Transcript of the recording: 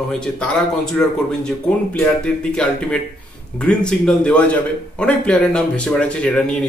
হয়েছে, তারা কনসিডার করবেন যে কোন প্লেয়ারদের দিকে ultimate green signal দেওয়া যাবে। অনেক প্লেয়ারের নাম ভেসে বেড়াচ্ছে, যেটা নিয়ে।